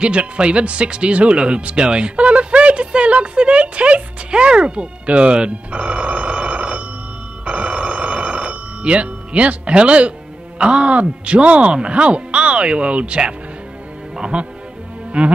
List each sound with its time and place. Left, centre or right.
0.0 s speech: right
7.4 s telephone bell ringing: right
10.6 s speech: right
14.3 s speech: right